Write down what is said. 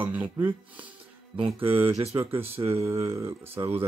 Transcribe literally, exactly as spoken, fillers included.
Non plus. Donc euh, j'espère que ce, ça vous a